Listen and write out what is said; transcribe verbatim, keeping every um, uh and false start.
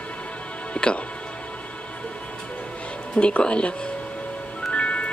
Ikaw? Hindi ko alam.